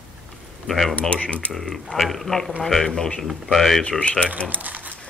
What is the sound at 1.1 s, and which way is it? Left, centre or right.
Speech, left.